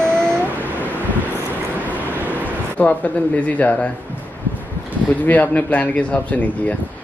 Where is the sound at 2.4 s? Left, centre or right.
Left.